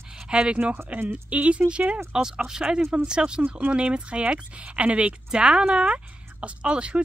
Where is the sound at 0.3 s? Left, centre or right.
Right.